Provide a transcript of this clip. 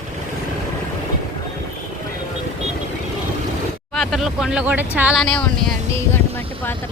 పాత్రలు కొండలు కూడా చాలానే ఉన్నాయండి. ఇదిగోండి మట్టి పాత్రలు.